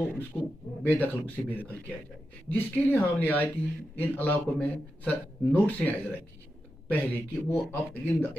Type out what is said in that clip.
उसको बेदखल, उसे बेदखल किया जाए, जिसके लिए हमने आई थी इन इलाकों में नोटिसें अजरा की पहले कि वो अब इन।